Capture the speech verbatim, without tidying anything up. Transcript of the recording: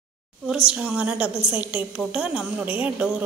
ஒரு ஸ்ட்ராங்கான double side tape போட்டு நம்மளுடைய டோர்.